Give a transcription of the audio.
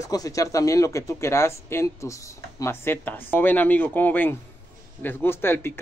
Cosechar también lo que tú quieras en tus macetas. ¿Cómo ven, amigo? ¿Cómo ven? ¿Les gusta el picante?